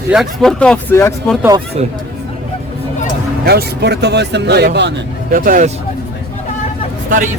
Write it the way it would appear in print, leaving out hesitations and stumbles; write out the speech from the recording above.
Jak sportowcy, jak sportowcy. Ja już sportowo jestem najebany. Ja też. Stary i